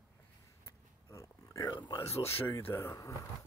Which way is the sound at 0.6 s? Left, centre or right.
Left.